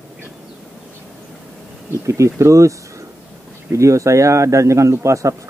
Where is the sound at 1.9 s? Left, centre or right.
Right.